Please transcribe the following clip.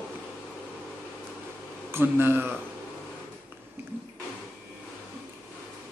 Con.